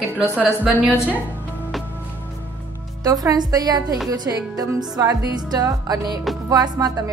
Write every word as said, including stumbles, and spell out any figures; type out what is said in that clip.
કેટલો સરસ બન્યો છે. તો ફ્રેન્ડ્સ, તૈયાર થઈ ગયો છે એકદમ સ્વાદિષ્ટ અને ઉપવાસમાં તમે.